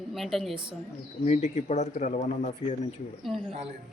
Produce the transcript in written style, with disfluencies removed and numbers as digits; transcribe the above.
Maintain చేస్తుండు. మీ ఇంటికి ఇప్పటివరకు రాలే 1.5 ఇయర్ నుంచి కూడా?